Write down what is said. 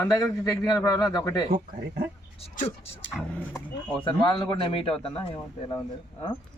మన దగ్గర technical problem అది ఒకటే. ఒకసారి వాళ్ళని కూడా నేను మీట్ అవుతున్నా, ఏమవుతుంది ఎలా ఉంది? ఆ?